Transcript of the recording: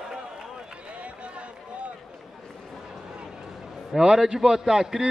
É hora de votar. Cris.